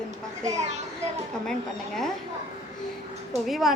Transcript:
பார்த்து கமெண்ட் பண்ணுங்கள். ஸோ விவா.